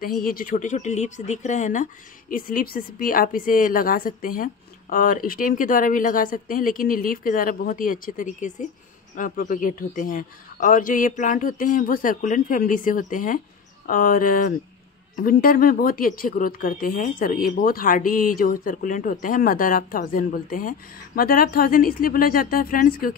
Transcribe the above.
ये जो छोटे छोटे लीव्स दिख रहे हैं ना, इस लीव्स से भी आप इसे लगा सकते हैं और स्टेम के द्वारा भी लगा सकते हैं, लेकिन ये लीफ के द्वारा बहुत ही अच्छे तरीके से प्रोपेगेट होते हैं। और जो ये प्लांट होते हैं वो सर्कुलेंट फैमिली से होते हैं और विंटर में बहुत ही अच्छे ग्रोथ करते हैं। सर ये बहुत हार्डी जो सर्कुलेंट होते हैं, mother of thousand बोलते हैं। Mother of thousand इसलिए बोला जाता है फ्रेंड्स क्योंकि